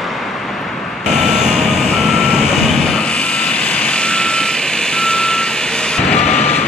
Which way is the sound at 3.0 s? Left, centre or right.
Left.